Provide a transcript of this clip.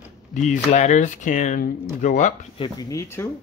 These ladders can go up if you need to.